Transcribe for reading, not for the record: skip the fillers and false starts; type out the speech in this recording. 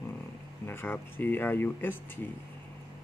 นะครับ crust.